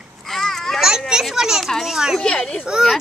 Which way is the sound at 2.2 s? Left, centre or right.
Centre.